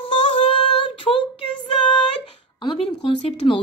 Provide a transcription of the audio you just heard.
Allah'ım çok güzel. Ama benim konseptime